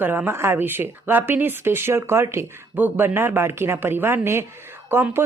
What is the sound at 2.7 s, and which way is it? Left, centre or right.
A woman's voice, right.